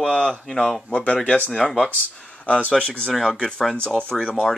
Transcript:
You know, what better guest than the Young Bucks, especially considering how good friends all three of them are.